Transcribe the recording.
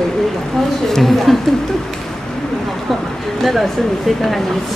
污染。河水污染。那老师，你这个还能。